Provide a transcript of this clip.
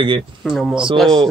இருக்கு. ஸோ.